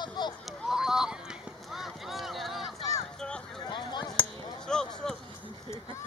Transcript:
Slow, slow.